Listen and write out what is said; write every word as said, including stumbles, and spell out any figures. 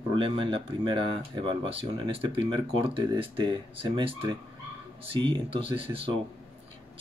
Problema en la primera evaluación, en este primer corte de este semestre. Sí, entonces eso.